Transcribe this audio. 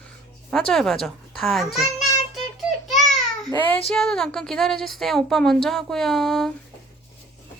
맞아요, 맞아. 다 이제. 네, 시아도 잠깐 기다려주세요. 오빠 먼저 하고요.